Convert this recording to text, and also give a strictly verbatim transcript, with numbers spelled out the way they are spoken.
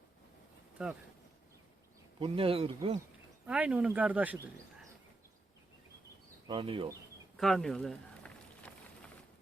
Tabii. Bu ne ırkı? Aynı onun kardeşidir yani. Ranıyor. Karniyol. He.